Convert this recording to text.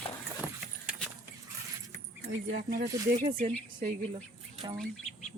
ওই যে আপনারা তো দেখেছেন সেইগুলো কেমন।